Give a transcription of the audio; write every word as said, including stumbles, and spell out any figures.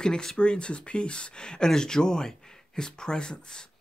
Can experience His peace and His joy, His presence.